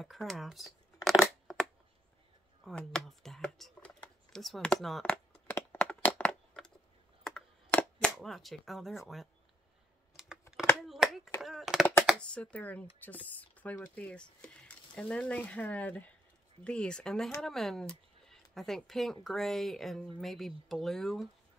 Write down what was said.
Crafts. Oh, I love that. This one's not latching. Oh, there it went. I like that. I could just sit there and just play with these. And then they had these, and they had them in, I think, pink, gray, and maybe blue.